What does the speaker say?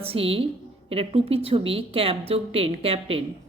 C, এটা টুপির ছবি, ক্যাপ যোগ টেন, ক্যাপ্টেন।